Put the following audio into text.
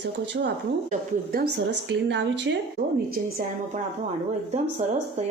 શકો છો, આપણું ચપ્પુ એકદમ સરસ ક્લીન આવ્યું છે. તો નીચેની સાઈડમાં પણ આપણો હાંડવો એકદમ સરસ તૈયાર.